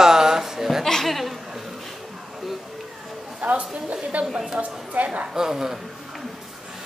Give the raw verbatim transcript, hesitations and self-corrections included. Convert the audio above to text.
Ya kan? Saus kan kita bukan saus cera. Uh-huh.